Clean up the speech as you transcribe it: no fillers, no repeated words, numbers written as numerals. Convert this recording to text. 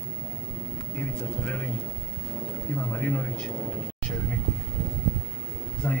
Ivica Crvelin, Ivan Marinović, Šer Mikulj. Za